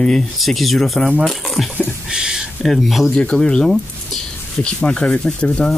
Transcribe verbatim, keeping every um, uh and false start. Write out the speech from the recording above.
sekiz euro falan var. Evet, balık yakalıyoruz ama ekipman kaybetmek tabii daha.